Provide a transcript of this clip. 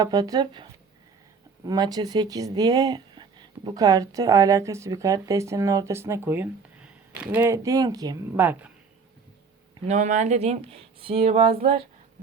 Kapatıp maça 8 diye bu kartı, alakası bir kart, destenin ortasına koyun. Ve deyin ki bak, normalde deyin sihirbazlar.